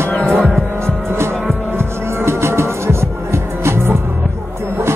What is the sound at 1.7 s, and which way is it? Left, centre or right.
Music, right.